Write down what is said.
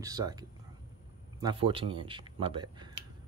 Socket. Not 14 inch, my bad.